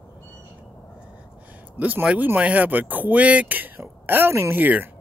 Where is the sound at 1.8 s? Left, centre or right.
Right.